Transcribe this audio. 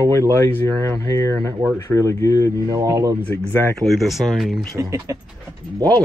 We lazy around here, and that works really good. You know, all of them's exactly the same. So Wally.